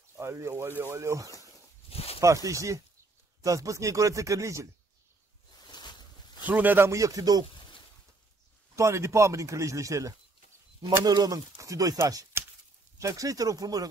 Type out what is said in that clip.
Aleu, aleu, aleu. Pa, știi și? Ți-am spus că mi-ai curățit cârligile. Și lumea, dar mă ia câte 2 toane de pamă din cârligile și ele. Numai noi luăm în câte doi sași. Și așa te rog frumos.